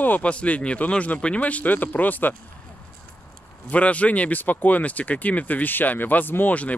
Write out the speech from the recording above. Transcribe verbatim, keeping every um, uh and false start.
Последние, то нужно понимать, что это просто выражение обеспокоенности какими-то вещами, возможной.